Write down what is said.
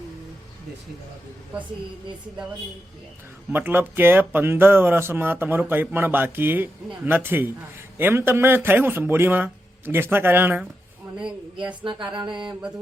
પછી દેશી દવા ને એવું પીયા. મતલબ કે 15 વર્ષમાં તમારું કંઈ પણ બાકી નથી. એમ તમને થયું શું બોડીમાં ગેસના કારણે? મને ગેસના કારણે બધું.